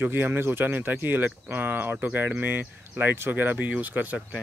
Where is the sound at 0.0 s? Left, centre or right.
Right.